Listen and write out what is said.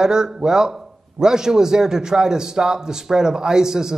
Well, Russia was there to try to stop the spread of ISIS.